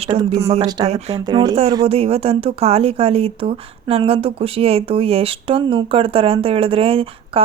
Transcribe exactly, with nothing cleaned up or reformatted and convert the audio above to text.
ತುಂಬ ಕಷ್ಟ ಆಗುತ್ತೆ ಅಂತ ಹೇಳಿ. ನೋಡ್ತಾ ಇರ್ಬೋದು, ಇವತ್ತಂತೂ ಖಾಲಿ ಖಾಲಿ ಇತ್ತು. ನನಗಂತೂ ಖುಷಿ ಆಯಿತು. ಎಷ್ಟೊಂದು ನೂಕಾಡ್ತಾರೆ ಅಂತ ಹೇಳಿದ್ರೆ.